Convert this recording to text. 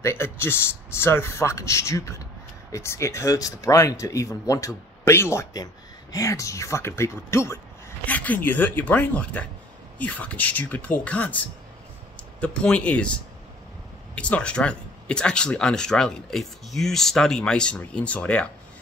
They are just so fucking stupid. It hurts the brain to even want to be like them. How do you fucking people do it? How can you hurt your brain like that? You fucking stupid poor cunts. The point is, it's not Australian. It's actually un-Australian. If you study Masonry inside out,